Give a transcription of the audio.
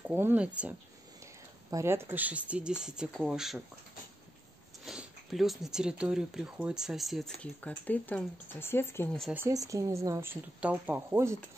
Комнате порядка 60 кошек. Плюс на территорию приходят соседские коты, там соседские, не соседские, не знаю. В общем, тут толпа ходит.